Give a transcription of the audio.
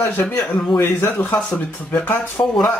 جميع المميزات الخاصة بالتطبيقات فور.